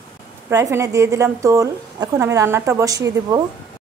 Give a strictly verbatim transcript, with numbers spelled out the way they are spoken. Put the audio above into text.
Fry প্যানে দিয়ে দিলাম তোল। এখন আমি রান্নাটা বসিয়ে দেব।